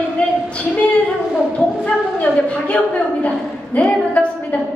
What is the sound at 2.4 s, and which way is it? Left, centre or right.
A woman's voice, left.